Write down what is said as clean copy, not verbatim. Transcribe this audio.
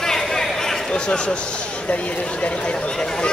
よしよしよし、左いる、左入らん、左入。